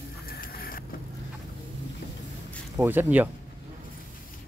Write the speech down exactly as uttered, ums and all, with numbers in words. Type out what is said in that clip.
Phôi rất nhiều.